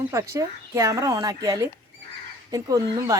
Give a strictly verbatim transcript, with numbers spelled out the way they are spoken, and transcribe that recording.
പക്ഷേ ക്യാമറ ഓണാക്കിയാൽ എനിക്കൊന്നും.